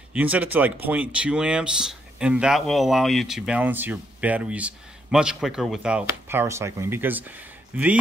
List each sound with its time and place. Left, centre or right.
0.1 s speech: centre